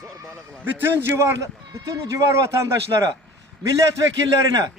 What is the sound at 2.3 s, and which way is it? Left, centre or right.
A man's voice, right.